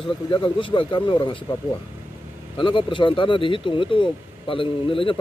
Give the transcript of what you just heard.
Kebijakan khusus bagi kami orang asli Papua. Karena kalau persoalan tanah dihitung itu paling nilainya.